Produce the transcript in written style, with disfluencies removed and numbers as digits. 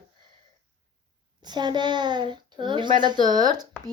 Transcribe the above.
Sənə 4. Mənə 4.